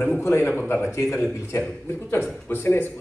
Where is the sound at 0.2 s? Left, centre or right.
Left.